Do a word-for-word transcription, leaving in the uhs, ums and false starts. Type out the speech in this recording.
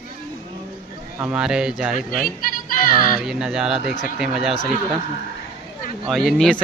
हमारे जाहिद भाई। और ये नज़ारा देख सकते हैं मज़ार शरीफ का। और ये नीचे।